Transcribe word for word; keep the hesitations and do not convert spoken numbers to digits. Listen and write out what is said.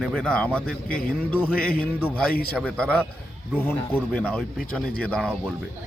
নেবে না, আমাদেরকে হিন্দু হয়ে হিন্দু ভাই হিসাবে তারা গ্রহণ করবে না, ওই পেছনে যে দাঁড়াও বলবে।